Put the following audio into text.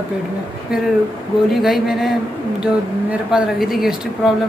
पेट में। फिर गोली खाई मैंने जो मेरे पास रखी थी गैस्ट्रिक प्रॉब्लम।